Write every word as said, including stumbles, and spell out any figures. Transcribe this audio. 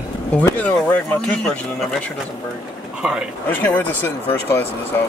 Well, we get into a wreck, my toothbrush is in there. Make sure it doesn't break. All right. I just can't wait to sit in first class in this house.